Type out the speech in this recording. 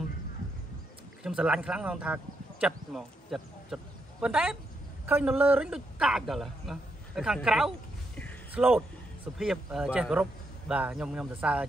ខ្ញុំស្រឡាញ់ខ្លាំងថាចិត្តហ្មងចិត្តប៉ុន្តែឃើញនៅលើរិញដូចកាចដល់ណាហើយខាងក្រៅស្លូតសុភាពចេះគោរពបាទខ្ញុំសរសើរ។